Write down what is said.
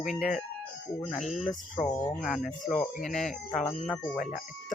പൂവ് നല്ല സ്ട്രോങ് ആണ്. ഇങ്ങനെ തളർന്ന പൂവല്ല. എത്ര.